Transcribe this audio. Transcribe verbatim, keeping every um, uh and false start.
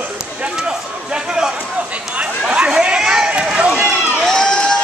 Jack it up. Jack it up. Watch your head.